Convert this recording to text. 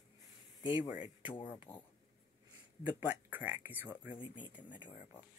They were adorable. The butt crack is what really made them adorable.